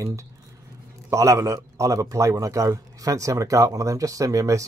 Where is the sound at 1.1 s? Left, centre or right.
Right.